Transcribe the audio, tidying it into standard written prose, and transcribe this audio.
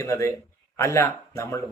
അല്ല, നമ്മൾ.